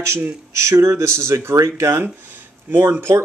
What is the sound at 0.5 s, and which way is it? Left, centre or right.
Speech, right.